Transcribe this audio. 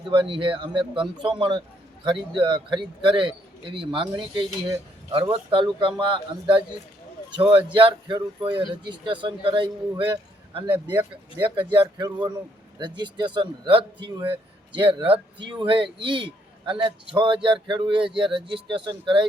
ખરીદવાની છે. અમે 300 મણ ખરીદ કરે એવી માંગણી કરી છે. હળવદ તાલુકામાં અંદાજિત 6000 ખેડૂતોએ રજીસ્ટ્રેશન કરાવ્યું છે અને 2000 ખેડૂતોનું રજીસ્ટ્રેશન રદ થયું છે. જે રદ થયું છે એ અને 6000 ખેડૂતોએ જે રજીસ્ટ્રેશન કરાવ્યું.